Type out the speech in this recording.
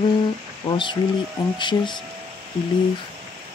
Was really anxious to leave.